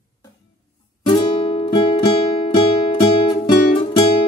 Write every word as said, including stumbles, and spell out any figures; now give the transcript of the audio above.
(no speech)